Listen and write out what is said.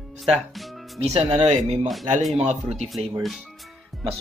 Basta, minsan ano eh, lalo yung mga fruity flavors, mas